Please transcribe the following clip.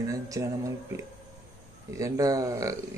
ಅಂಚಿನ ಮಲ್ಪುಲೆ. ಇಜ್ಜಂಡ.